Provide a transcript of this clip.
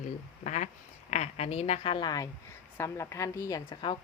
ลืมนะคะอ่ะอันนี้นะคะไลน์สำหรับท่านที่อยากจะเข้า